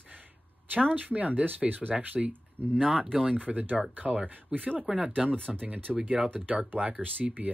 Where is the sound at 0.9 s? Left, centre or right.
Right.